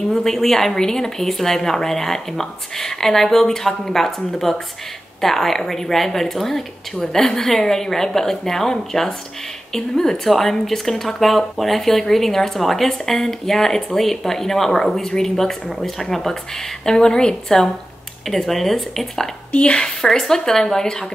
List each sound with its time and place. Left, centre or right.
0.1 s speech: centre
19.5 s a woman's voice: left
20.0 s speech: centre